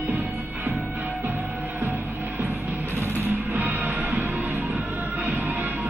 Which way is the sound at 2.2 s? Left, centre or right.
Right.